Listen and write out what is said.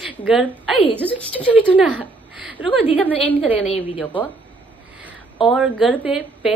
घर, आई, जो खींचो भी तू ना। रुको, दिखा, मैं एंड करेगा ना ये वीडियो को। और घर पे।